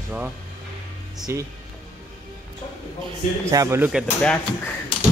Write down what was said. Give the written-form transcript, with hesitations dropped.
Well. See? Let's have a look at the back.